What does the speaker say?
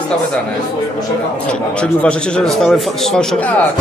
Zostały dane osobowe. Czyli uważacie, że zostały sfałszowane? Tak.